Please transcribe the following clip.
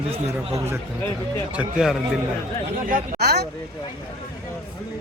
दिसणार, बघू शकता मित्रांनो. 36,000 दिला.